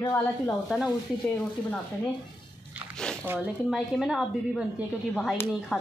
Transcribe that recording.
वाला चूल्हा होता है ना, उसी पे रोटी बनाते हैं। और लेकिन मायके में ना अभी भी बनती है, क्योंकि भाई नहीं खाता।